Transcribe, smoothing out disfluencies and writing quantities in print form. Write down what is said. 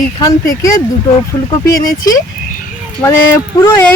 এইখান থেকে দুটো ফুলকপি এনেছি, মানে পুরো।